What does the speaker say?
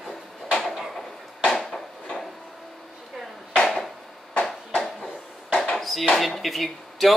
See, if you don't